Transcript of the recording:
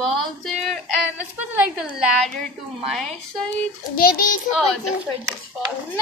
Wall there, and let's put like the ladder to my side. Maybe you can Oh, the fridge is falling.